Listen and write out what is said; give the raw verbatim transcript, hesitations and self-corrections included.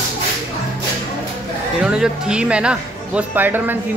इन्होंने जो थीम है ना वो स्पाइडरमैन थीम।